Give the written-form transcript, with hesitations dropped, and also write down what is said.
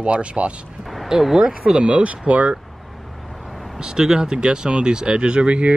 Water spots. It worked for the most part. Still gonna have to get some of these edges over here.